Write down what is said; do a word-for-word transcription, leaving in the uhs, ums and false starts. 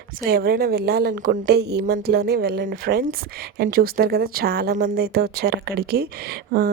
So ఎవరైనా వెళ్ళాలనుకుంటే ఈ మంత్లోనే వెళ్ళండి ఫ్రెండ్స్. అండ్ చూస్తారు కదా, చాలామంది అయితే వచ్చారు అక్కడికి.